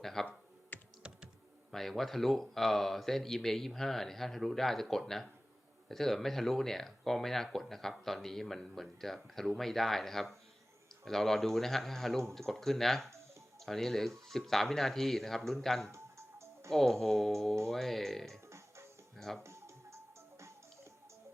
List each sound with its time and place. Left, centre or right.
0.0 s speech: centre
0.7 s computer keyboard: left
1.7 s speech: centre
15.9 s music: right
16.7 s speech: centre
19.4 s music: right